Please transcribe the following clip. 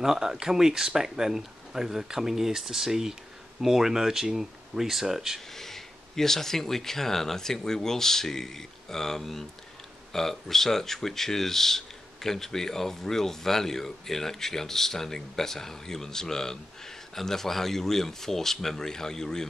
Now, can we expect then over the coming years to see more emerging research? Yes, I think we can. I think we will see research which is going to be of real value in actually understanding better how humans learn, and therefore how you reinforce memory, how you